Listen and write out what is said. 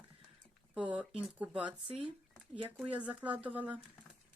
по інкубації, яку я закладувала.